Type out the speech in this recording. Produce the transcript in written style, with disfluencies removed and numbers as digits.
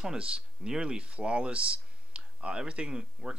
One is nearly flawless. Everything working.